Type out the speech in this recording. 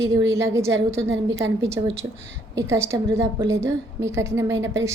ఇది ఇలాగే జరుగుతుందని మీకు అనిపించవచ్చు. మీ కష్టం వృధా పోలేదు. మీ కఠినమైన పరీక్ష.